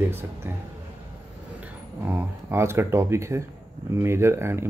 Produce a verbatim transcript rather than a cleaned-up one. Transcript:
देख सकते हैं। आज का टॉपिक है मेजर एंड।